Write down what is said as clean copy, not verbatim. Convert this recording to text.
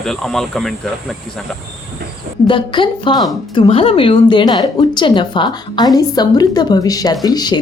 आम्हाला कमेंट करत नक्की सांगा. दख्खन फार्म तुम्हाला मिळवून देणार उच्च नफा आणि समृद्ध भविष्यातील शेती.